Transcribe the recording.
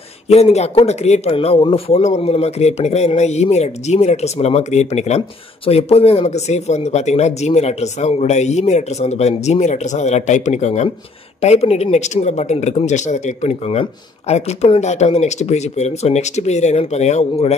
ஏன்னா நீங்கள் அக்கௌண்ட்டை கிரியேட் பண்ணால் ஒன்று ஃபோன் நம்பர் மூலமாக கிரியேட் பண்ணிக்கலாம், இல்லைனா ஜிமெயில் அட்ரஸ் மூலமாக கிரியேட் பண்ணிக்கலாம். ஸோ எப்போதுமே நமக்கு சேஃப் வந்து பார்த்தீங்கன்னா ஜிமெயில் அட்ரஸ் தான். உங்களோட இமெயில் அட்ரஸ் வந்து பார்த்தீங்கன்னா ஜிமெயில் அட்ரஸ் தான் அதில் டைப் பண்ணிக்கோங்க. டைப் பண்ணிவிட்டு நெக்ஸ்ட்டுங்கிற பட்டன் இருக்கும், ஜஸ்ட் அதை கிளிக் பண்ணிக்கோங்க. அதை கிளிக் பண்ணி டேரெக்டாக வந்து நெக்ஸ்ட் பேஜ் போயிடும். ஸோ நெக்ஸ்ட் பேஜில் என்னென்னு பார்த்தீங்கன்னா உங்களோட